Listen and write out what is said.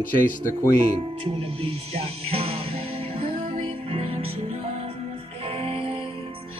Chase the Queen. Tunabeats.com. The reflection of my face.